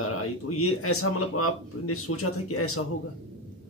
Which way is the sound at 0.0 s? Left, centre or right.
Left.